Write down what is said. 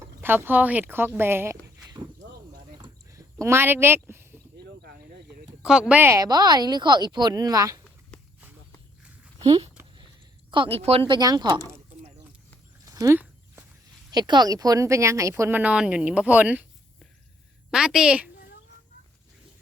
เท่าพ่อเห็ดคอกแบะ ลงมาเด็กๆ คอกแบะบ่นี่หรือคอกอีพลวะ หึ คอกอีพลเป็นยังพอ หึ เห็ดคอกอีพลเป็นยังให้อีพลมานอนอยู่นี่บ่พล มาตี